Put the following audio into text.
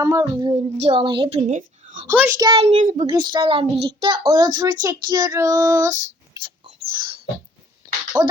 Videoma hepiniz hoş geldiniz. Bugün sizlerle birlikte oda turu çekiyoruz.